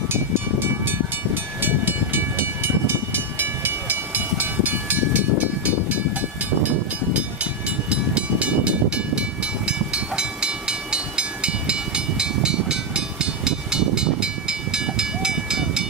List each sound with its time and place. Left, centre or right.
0.8 s train: right
3.3 s vehicle: right
7.9 s vehicle: right
9.7 s train: centre